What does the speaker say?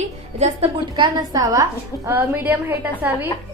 जास्त बुटका नसावा, medium height असावी.